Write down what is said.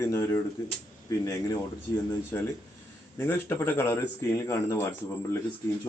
ചെയ്യുന്നവരോട് പിന്നെ എങ്ങനെ ഓർഡർ ചെയ്യുമെന്ന് വെച്ചാൽ, നിങ്ങൾ ഇഷ്ടപ്പെട്ട കളർ സ്ക്രീനിൽ കാണുന്ന വാട്സപ്പ് നമ്പറിലേക്ക് സ്ക്രീൻഷോട്ട്.